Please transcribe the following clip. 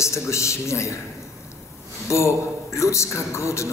Z tego śmieję, bo ludzka godność.